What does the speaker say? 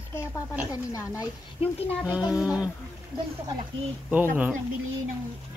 Kaya papalitan ni nanay. Yung kinatay kanina, ganito kalaki. Tapos Oo nga. nagbili ng